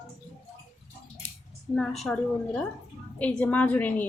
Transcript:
না সরি বন্ধুরা, এই যে মাজুনি নিয়ে।